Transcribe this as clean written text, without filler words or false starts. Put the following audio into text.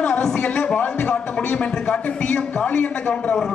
அரசியல்ல வாழ்ந்து காட்ட முடியும் என்று காட்ட TM Kaliyanna counter அவர்கள்.